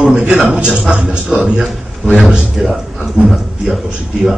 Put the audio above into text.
Me quedan muchas páginas todavía, voy a ver si queda alguna diapositiva.